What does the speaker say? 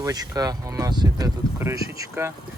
У нас іде тут кришечка.